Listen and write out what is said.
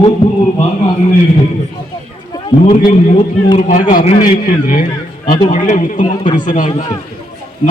33 ಭಾಗ ಅರಣ್ಯ ಇರಬೇಕು. 100ಕ್ಕೆ 33 ಭಾಗ ಅರಣ್ಯ ಇತ್ತು ಅಂದ್ರೆ ಅದು ಒಳ್ಳೆ ಉತ್ತಮ ಪರಿಸರ ಆಗುತ್ತೆ.